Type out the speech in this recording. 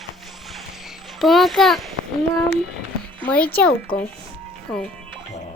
Pomaga nam moje działko. O.